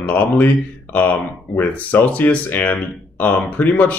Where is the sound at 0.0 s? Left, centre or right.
Left.